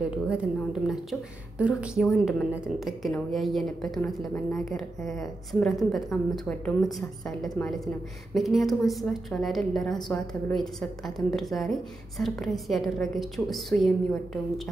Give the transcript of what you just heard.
እህትና ወንድም ናቸው። ብሩክ የወንድምነትን ጥግ ነው ያየንበት። እውነት ለመናገር ስምረትን በጣም የምትወደው የምትሳሳለት ማለት ነው። ምክንያቱም አስባችኋል አይደል? ለራሷ ተብሎ የተሰጣትን ብር ዛሬ surprise ያደረገችው እሱ የሚወደውን።